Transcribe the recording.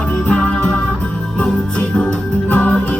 뭉치고.